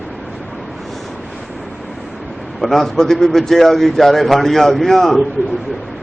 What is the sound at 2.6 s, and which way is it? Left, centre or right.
A man's voice, centre.